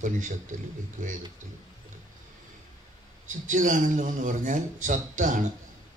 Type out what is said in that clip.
ഉപനിഷത്തിൽ, ഋഗ്വേദത്തിൽ. സച്ചിദാനന്ദം എന്ന് പറഞ്ഞാൽ സത്താണ്.